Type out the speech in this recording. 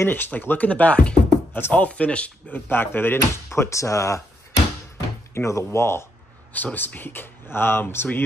Finished, like look in the back. That's all finished back there. They didn't put, you know, the wall, so to speak. So we